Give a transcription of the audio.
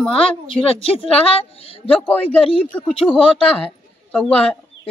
माँ सुरक्षित रहे। जो कोई गरीब के कुछ होता है तो वह।